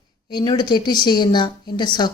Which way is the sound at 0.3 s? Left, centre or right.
Centre.